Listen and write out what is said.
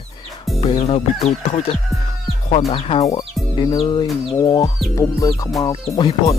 ពេលនៅពីទូចតូចគ្រាន់តែហៅលីនអើយមួទុំលើខ្មោទុំអីផុត។